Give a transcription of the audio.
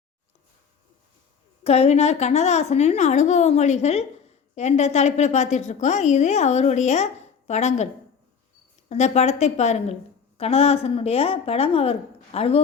கவிஞர் கண்ணதாசனின் அனுபவ மொழிகள் என்ற தலைப்பில் பார்த்துட்ருக்கோம். இது அவருடைய படங்கள். அந்த படத்தை பாருங்கள். கண்ணதாசனுடைய படம், அவர் அனுபவ.